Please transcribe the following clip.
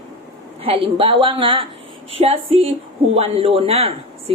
Halimbawa nga, siya si Juan Luna. Si